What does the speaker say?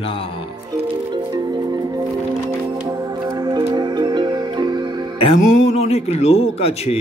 না। এমন অনেক লোক আছে।